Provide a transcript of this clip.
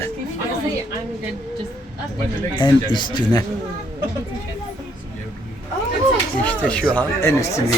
En üstüne. İşte şu an en üstünde.